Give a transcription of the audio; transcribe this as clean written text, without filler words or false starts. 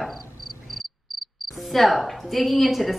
So, digging into this